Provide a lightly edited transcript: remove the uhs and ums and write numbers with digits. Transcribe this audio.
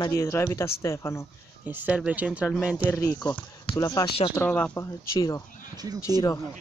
Dietro, evita Stefano e serve centralmente Enrico. Sulla fascia trova Ciro. Ciro.